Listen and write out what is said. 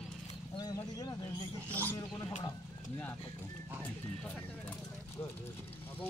હવે એમાંથી છે ને એક એક એ લોકોને પકડાવો.